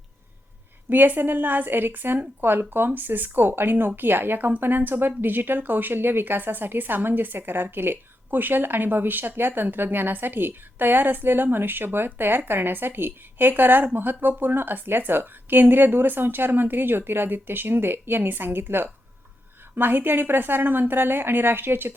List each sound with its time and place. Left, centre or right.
0.9 s speech: right